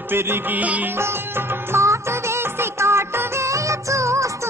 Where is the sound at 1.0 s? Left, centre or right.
Right.